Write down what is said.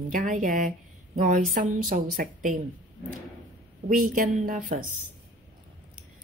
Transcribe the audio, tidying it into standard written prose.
街嘅愛心素食店 Vegan Lovers。